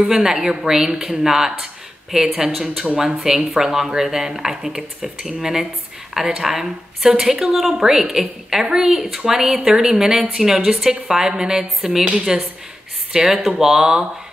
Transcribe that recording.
Proven that your brain cannot pay attention to one thing for longer than, I think it's 15 minutes at a time. So take a little break. If every 20, 30 minutes, you know, just take 5 minutes to maybe just stare at the wall.